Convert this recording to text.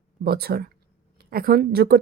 বছর। এখন যোগ।